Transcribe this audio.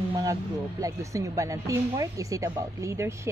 Mga group? Like, gusto nyo ba ng teamwork? Is it about leadership?